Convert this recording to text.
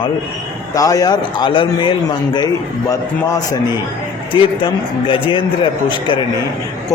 தாயார் அலர்மேல் மங்கை பத்மாசனி. தீர்த்தம் கஜேந்திர புஷ்கரணி.